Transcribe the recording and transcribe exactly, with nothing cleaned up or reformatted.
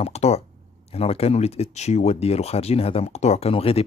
مقطوع، هنا راه كانوا les tuyaux ديالو خارجين، هذا مقطوع، كانوا غير des.